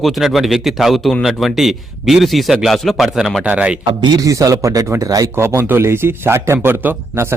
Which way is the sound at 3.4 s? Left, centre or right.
Right.